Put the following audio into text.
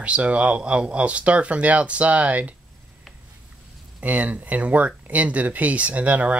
So I'll start from the outside and work into the piece and then around.